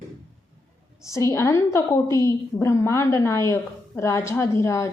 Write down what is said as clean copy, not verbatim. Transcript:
श्री अनंत कोटी ब्रह्मांड नायक राजाधिराज.